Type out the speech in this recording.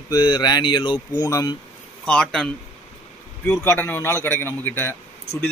Rani yellow, Poonam, cotton, pure cotton வேணாலும் கிடைக்கும் நம்மக்கிட்ட. சுடி.